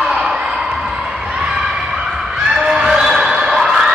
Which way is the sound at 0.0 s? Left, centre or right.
Centre.